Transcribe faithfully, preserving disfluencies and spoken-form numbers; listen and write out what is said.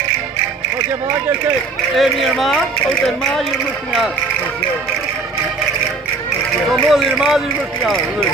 Só queria falar que esta é, é a minha irmã, outra irmã e os meus cunhados. São duas irmãs e os meus cunhados.